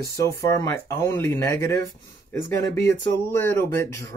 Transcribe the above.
So far, my only negative is going to be it's a little bit dry.